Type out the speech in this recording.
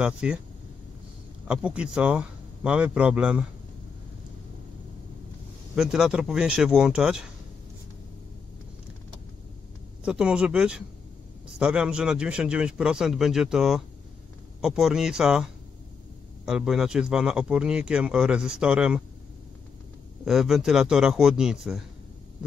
A póki co mamy problem. Wentylator powinien się włączać. Co to może być? Stawiam, że na 99% będzie to opornica, albo inaczej zwana opornikiem, rezystorem wentylatora chłodnicy.